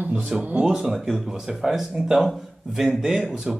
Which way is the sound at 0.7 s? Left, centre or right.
Centre.